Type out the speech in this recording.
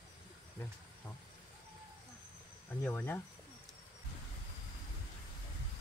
Đây, đó. Ăn nhiều vào nhá.